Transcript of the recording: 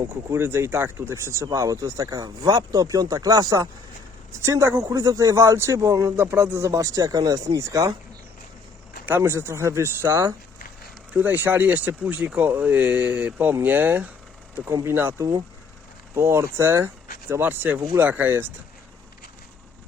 Kukurydzę i tak tutaj przetrzepało. To jest taka wapno, piąta klasa. Z czym ta kukurydza tutaj walczy? Bo naprawdę zobaczcie, jaka ona jest niska. Tam już jest trochę wyższa. Tutaj siali jeszcze później po mnie do kombinatu, po orce. Zobaczcie w ogóle, jaka jest.